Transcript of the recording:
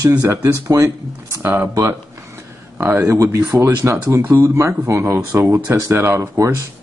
At this point, but it would be foolish not to include the microphone hose, so we'll test that out, of course.